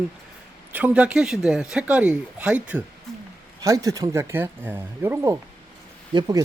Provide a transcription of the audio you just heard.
청자켓인데 색깔이 화이트 청자켓. 예, 요런 거 예쁘게.